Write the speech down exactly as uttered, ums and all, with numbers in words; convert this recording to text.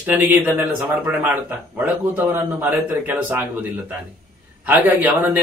ಕೃಷ್ಣನಿಗೆ ಇದನ್ನೆಲ್ಲ ಸಮರ್ಪಣೆ ಮಾಡುತ್ತಾ ಒಳಕೂತವನನ್ನು ಮರೆತರೆ ಕೆಲಸ ಆಗುವುದಿಲ್ಲ ತಾನೆ. ಹಾಗಾಗಿ ಅವನ.